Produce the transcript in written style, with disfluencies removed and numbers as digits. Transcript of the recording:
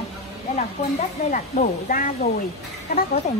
Đây là khuôn đất, đây là đổ ra rồi. Các bác có thể.